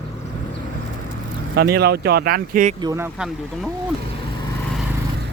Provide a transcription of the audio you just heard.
ตอนนี้เราจอดร้านเค้กอยู่นะท่านอยู่ตรงนู้น